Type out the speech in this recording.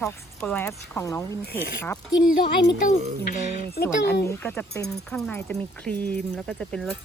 ช็อกโกแลตของน้องวินเทจครับ กินเลยไม่ต้อง กินเลย ส่วนอันนี้ก็จะเป็นข้างในจะมีครีม แล้วก็จะเป็นรส